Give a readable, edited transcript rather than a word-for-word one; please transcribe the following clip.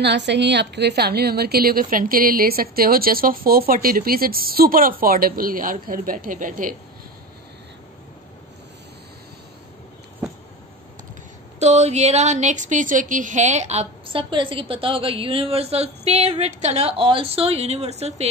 ना सही आपके कोई फैमिली मेम्बर के लिए, कोई फ्रेंड के लिए ले सकते हो just for 440 rupees. It's super affordable यार, घर बैठे बैठे। तो ये रहा नेक्स्ट पीस जो कि है, आप सबको जैसे कि पता होगा, universal favourite colour, also universal।